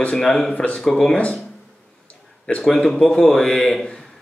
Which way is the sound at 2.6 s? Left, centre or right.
Centre.